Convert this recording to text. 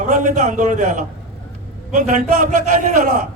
घाबरायला नाही तर आंदोलन द्यायला, पण घंटा आपला काय नाही झाला.